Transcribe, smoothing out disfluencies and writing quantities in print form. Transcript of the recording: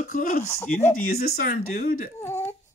Close. You need to use this arm, dude.